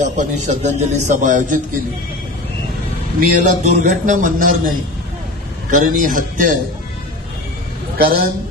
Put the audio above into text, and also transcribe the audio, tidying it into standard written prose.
आपण ही श्रद्धांजली सभा आयोजित केली. मी याला दुर्घटना म्हणणार नाही, कारण ही हत्या आहे. कारण